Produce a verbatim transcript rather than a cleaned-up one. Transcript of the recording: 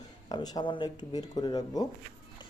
আমি সামান্য একটু বের করে রাখবো।